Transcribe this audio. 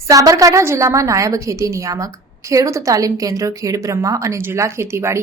સાબરકાંઠા જિલ્લામાં નાયબ ખેતી નિયામક, ખેડૂત તાલીમ કેન્દ્ર ખેડબ્રહ્મા અને જિલ્લા ખેતીવાડી.